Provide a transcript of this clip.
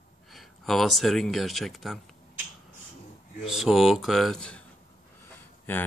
Hava serin gerçekten. Soğuk, evet. Yani.